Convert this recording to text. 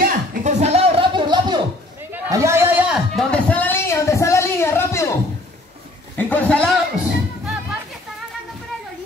Encorzalado, rápido, rápido. Allá, allá, allá. ¿Dónde está la línea? ¿Dónde está la línea? Rápido. Encorzalados.